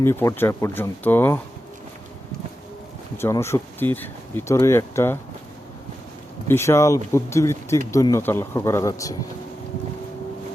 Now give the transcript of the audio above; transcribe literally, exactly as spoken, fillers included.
পর্যায় পর্যন্ত জনশক্তির ভিতরে একটা বিশাল বুদ্ধিবৃত্তিক দৈন্যতা লক্ষ্য করা যাচ্ছে।